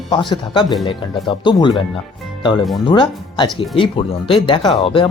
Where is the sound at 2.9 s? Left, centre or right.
Centre.